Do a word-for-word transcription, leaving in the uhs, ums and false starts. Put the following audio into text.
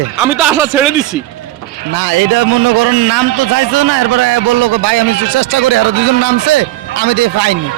আমি তো আশা ছেড়ে দিছি। না, এটা মনে করেন নাম তো চাইছো না, এরপরে বললো ভাই আমি চেষ্টা করি, আরো দুজন নামছে, আমি দিয়ে পাইনি।